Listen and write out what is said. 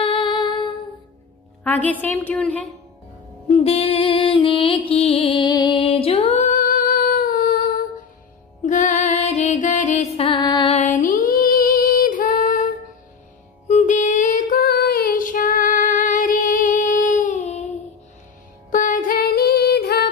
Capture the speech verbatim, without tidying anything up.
आगे same tune है। दिल ने किए जो गर गर सा नी ध, दिल को इशारे पधनी ध।